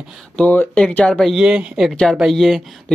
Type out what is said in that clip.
तो एक चारपाई ये, एक चारपाई ये, तो।